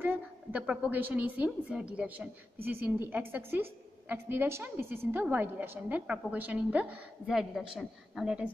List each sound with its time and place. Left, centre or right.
0.0 s a woman's voice: right
7.2 s a woman's voice: centre